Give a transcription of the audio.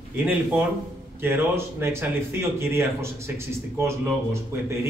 Είναι λοιπόν καιρός να εξαλειφθεί ο κυρίαρχος σεξιστικός λόγος που.